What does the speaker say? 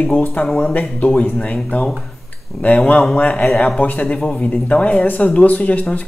Gols está no under 2, né? Então, 1 a 1 a aposta é devolvida. Então é essas duas sugestões.